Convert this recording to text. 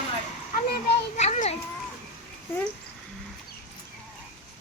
અમે બે.